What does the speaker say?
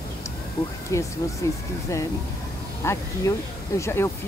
Porque se vocês quiserem, aqui eu fiz.